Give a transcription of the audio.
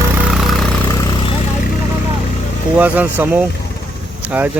કુવાસન સમૂહ આયોજન.